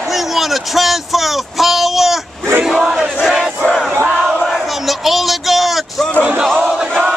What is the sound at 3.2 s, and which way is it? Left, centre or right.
Crowd, centre.